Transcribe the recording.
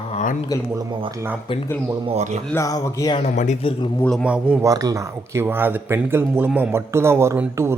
ஆண்கள் மூலமாக வரலாம், பெண்கள் மூலமாக வரலாம், எல்லா வகையான மனிதர்கள் மூலமாகவும் வரலாம். ஓகேவா? அது பெண்கள் மூலமாக மட்டும்தான் வரும்ன்ட்டு ஒரு